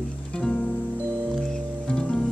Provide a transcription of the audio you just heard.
(no speech)